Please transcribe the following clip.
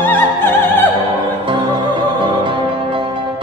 (no speech)